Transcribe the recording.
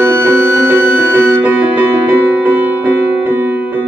(no speech)